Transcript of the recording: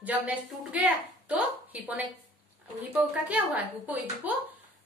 जब नेस्ट टूट गया तो हिपो का क्या हुआ, हिपो।